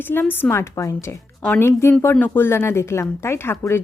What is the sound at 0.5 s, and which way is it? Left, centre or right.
Speech, left.